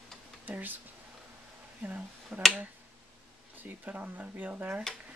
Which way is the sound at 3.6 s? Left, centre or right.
Right.